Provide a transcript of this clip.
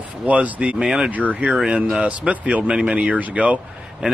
Was the manager here in Smithfield many, many years ago. And